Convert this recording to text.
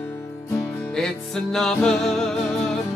It's another.